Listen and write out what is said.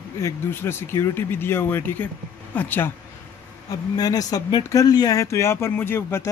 एक दूसरा सिक्योरिटी भी दिया हुआ है, ठीक है। अच्छा, अब मैंने सबमिट कर लिया है तो यहाँ पर मुझे बता।